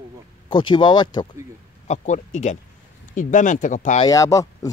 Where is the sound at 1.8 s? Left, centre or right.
Left.